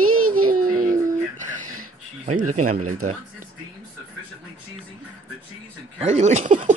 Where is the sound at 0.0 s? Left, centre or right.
Right.